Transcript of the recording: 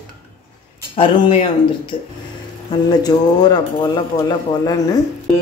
அருமையாக வந்துடுது. நல்ல ஜோராக போல போல போலன்னு.